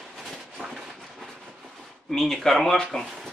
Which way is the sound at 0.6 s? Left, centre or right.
Right.